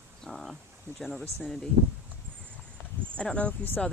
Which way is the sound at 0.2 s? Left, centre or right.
Centre.